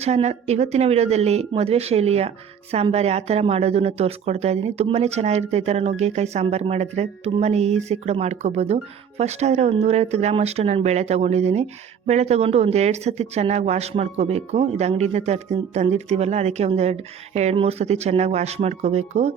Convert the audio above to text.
Channel. ಇವತ್ತಿನ ವಿಡಿಯೋದಲ್ಲಿ ಮದುವೆ ಶೈಲಿಯ ಸಾಂಬಾರು ಯಾವ ಥರ ಮಾಡೋದನ್ನು ತೋರಿಸ್ಕೊಡ್ತಾ ಇದ್ದೀನಿ. ತುಂಬಾ ಚೆನ್ನಾಗಿರುತ್ತೆ ಈ ಥರ ನುಗ್ಗೆಕಾಯಿ ಸಾಂಬಾರು ಮಾಡಿದ್ರೆ. ತುಂಬಾ ಈಸಿ ಕೂಡ ಮಾಡ್ಕೋಬೋದು. ಫಸ್ಟ್ ಆದರೆ ಒಂದು 150 ಗ್ರಾಮ್ ಅಷ್ಟು ನಾನು ಬೇಳೆ ತೊಗೊಂಡಿದ್ದೀನಿ. ಬೇಳೆ ತೊಗೊಂಡು ಒಂದು ಎರಡು ಸತಿ ಚೆನ್ನಾಗಿ ವಾಶ್ ಮಾಡ್ಕೋಬೇಕು. ಇದು ಅಂಗಡಿಯಿಂದ ತಂದಿರ್ತೀವಲ್ಲ, ಅದಕ್ಕೆ ಒಂದು 2-3 ಸತಿ ಚೆನ್ನಾಗಿ ವಾಶ್ ಮಾಡ್ಕೋಬೇಕು.